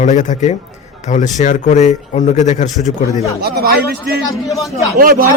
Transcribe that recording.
লেগে থাকে তাহলে শেয়ার করে অন্যকে দেখার সুযোগ করে দিবেন।